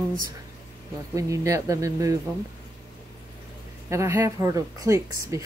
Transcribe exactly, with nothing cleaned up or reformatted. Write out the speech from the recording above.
Like when you net them and move them. And I have heard of clicks before.